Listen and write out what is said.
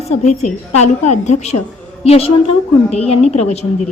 सभेचे तालुका अध्यक्ष यशवंतराव खुंटे यांनी प्रवचन दिले.